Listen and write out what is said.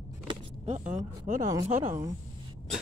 Uh-oh, hold on, hold on.